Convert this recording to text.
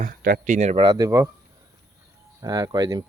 একটা টিনের বেড়া দেব কয়েকদিন।